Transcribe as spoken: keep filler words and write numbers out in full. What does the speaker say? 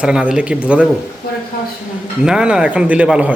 না দিলে কি বোঝা দেবো? পরে খাওয়ার সময়। না না, এখন দিলে ভালো হয়।